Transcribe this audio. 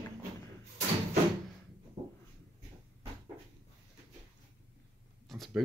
That's a big.